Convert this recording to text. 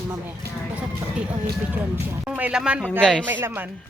Mamaya. Basta i-picture mo siya. May laman, magkano Ayan, guys. may laman.